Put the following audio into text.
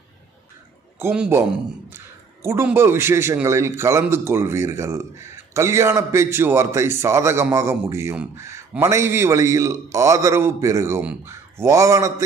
கும்பம், குடும்ப விசேஷங்களில் கலந்து கொள்வீர்கள். கல்யாண பேச்சுவார்த்தை சாதகமாக முடியும். மனைவி வழியில் ஆதரவு பெருகும். வாகனத்தை